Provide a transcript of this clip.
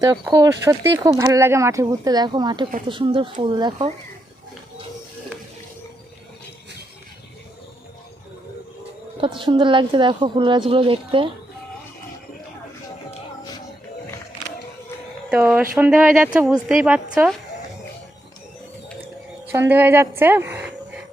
তো খুব সত্যিই খুব ভালো লাগে মাঠে ঘুরতে। দেখো মাঠে কত সুন্দর ফুল, দেখো কত সুন্দর লাগছে দেখো ফুল গাছগুলো দেখতে। তো সন্ধে হয়ে যাচ্ছে, বুঝতেই পারছো সন্ধে হয়ে যাচ্ছে।